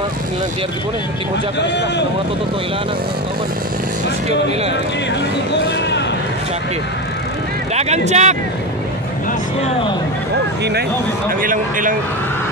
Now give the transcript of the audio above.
Nilang JRD po ni, Team Hojaka na sila. Ang mga tuto ilan na kauban. Rescue na nila. Chucky. Dagan Chuck! Oh, hinay. Ang ilang.